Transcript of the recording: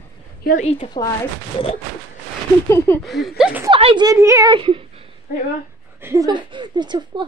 He'll eat the fly. There's flies in here! Wait, what? There's a fly.